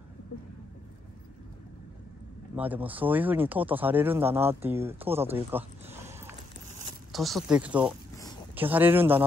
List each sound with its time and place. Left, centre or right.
2.5 s speech: centre